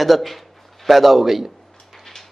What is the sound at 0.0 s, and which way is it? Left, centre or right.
Speech, centre.